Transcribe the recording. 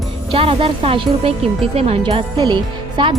4600 रुपये किमतीचे मांजा असलेले 7.